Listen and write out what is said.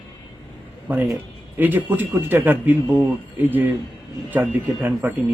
মানে এই যে কোটি কোটি টাকার বিলবোর্ড, এই যে চারদিকে ভ্যান পার্টি।